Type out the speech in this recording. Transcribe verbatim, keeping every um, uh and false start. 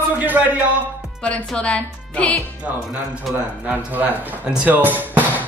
So get ready, y'all. But until then, No, no, not until then. Not until then. Until.